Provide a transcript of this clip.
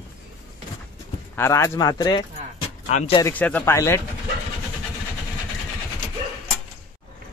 हा राज म्हात्रे, आमच्या रिक्षाचा पायलट.